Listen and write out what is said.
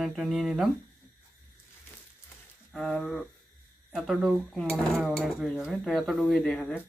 এটা নিয়ে নিলাম, আর এতটুকু মনে হয় অনেক হয়ে যাবে, তো এতটুকুই দেখা যাক।